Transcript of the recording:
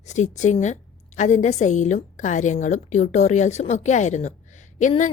Stitching, അതിന്റെ സെയിലും കാര്യങ്ങളും ട്യൂട്ടോറിയൽസും ഒക്കെ ആയിരുന്നു. ഇന്ന്.